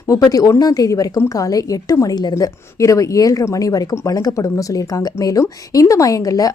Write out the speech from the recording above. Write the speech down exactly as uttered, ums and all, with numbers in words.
முப்பத்தி ஒன்னாம் தேதி வரைக்கும் காலை எட்டு மணியிலிருந்து இரவு ஏழரை மணி வரைக்கும் வழங்கப்படும்னு சொல்லியிருக்காங்க. மேலும் இந்த மையங்கள்ல.